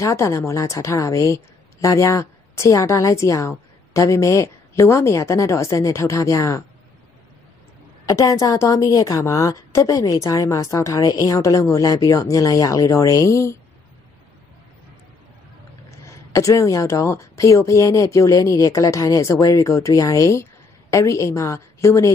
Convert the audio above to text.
ထားတန်လံပေါ်လာချထားတာပဲ။လာဗျာခြေရတိုင်းလိုက်ကြည့်အောင်။ဒါပေမဲ့လူဝမေကတနက်တော့အစင်းနဲ့ထောက်ထားဗျ။အတန်ကြာသွားမိတဲ့အခါမှာတစ်ပင်တွေကြားထဲမှာစောက်ထားတဲ့အိမ်အောင်တစ်လုံးကိုလှမ်းပြီးတော့မြင်လိုက်ရလေတော့တယ်။အတွင်းကိုရောက်တော့ဖယိုဖယဲနဲ့ပြိုလဲနေတဲ့ကလထိုင်နဲ့ဇပွဲတွေကိုတွေ့ရတယ်။အဲ့ဒီအိမ်မှာလူမနေ